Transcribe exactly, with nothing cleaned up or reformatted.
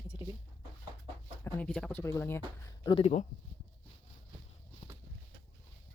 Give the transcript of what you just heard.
এই যে টেবিল, এখন এই ভিজা কাপড় চোপড় এগুলো নিয়ে রোদে দিব।